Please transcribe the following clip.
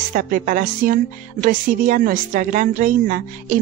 Esta preparación recibía nuestra gran reina y